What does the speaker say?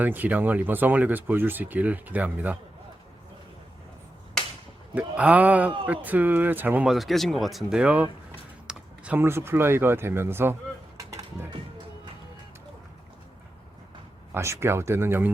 기량을 이번 서머리그에서 보여줄 수 있기를 기대합니다. 네, 아, 배트에 잘못 맞아서 깨진 것 같은데요. 3루수 플라이가 되면서 네, 아쉽게 아웃되는.